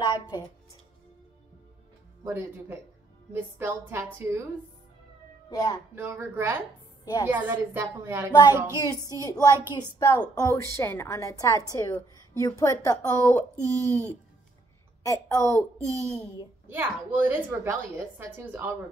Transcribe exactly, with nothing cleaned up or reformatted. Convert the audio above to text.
I picked. What did you pick? Misspelled tattoos? Yeah. No regrets? Yes. Yeah, that is definitely out of control. Like you, see, like you spell ocean on a tattoo. You put the O E O E. Yeah, well, it is rebellious. Tattoos are rebellious.